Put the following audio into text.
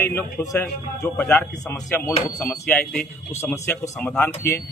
इन लोग खुश है। जो बाजार की समस्या, मूलभूत समस्या आई थी, उस समस्या को समाधान किए।